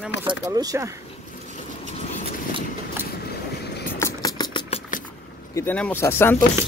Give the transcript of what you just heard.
Tenemos a Kalusha. Aquí tenemos a Santos.